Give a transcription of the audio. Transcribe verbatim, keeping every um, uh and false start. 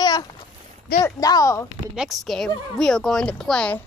Yeah. The, now, the next game we are going to play.